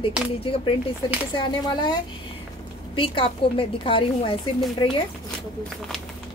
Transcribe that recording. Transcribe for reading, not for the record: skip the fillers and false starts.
देख लीजिएगा, प्रिंट इस तरीके से आने वाला है। पिक आपको मैं दिखा रही हूँ, ऐसे मिल रही है।